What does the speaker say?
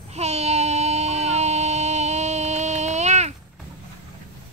Hey.